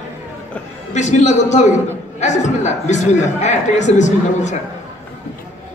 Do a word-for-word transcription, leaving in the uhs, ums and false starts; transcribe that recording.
বিসমিল্লাহ করতে হবে কিন্তু। হ্যাঁ বিসমিল্লাহ, বিসমিল্লাহ। হ্যাঁ ঠিক আছে, বিসমিল্লাহ বলছেন।